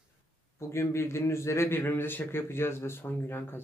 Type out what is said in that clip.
Bugün bildiğiniz üzere birbirimize şaka yapacağız ve son gülen kazanacak.